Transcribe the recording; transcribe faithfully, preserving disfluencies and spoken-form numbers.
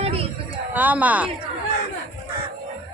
ஆமாம்.